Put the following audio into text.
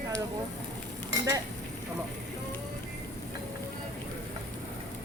Sabi ko, hindi. Tama.